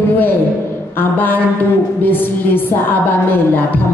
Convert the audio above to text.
Abantu besilisa abame lapha.